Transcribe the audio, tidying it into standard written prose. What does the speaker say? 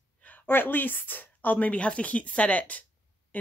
Or at least I'll maybe have to heat set it.